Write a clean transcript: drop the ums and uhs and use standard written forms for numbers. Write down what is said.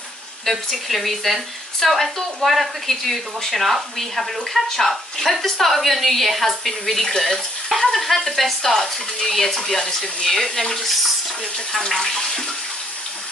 No particular reason. So I thought while I quickly do the washing up, we have a little catch up. I hope the start of your new year has been really good. I haven't had the best start to the new year, to be honest with you. Let me just move the camera.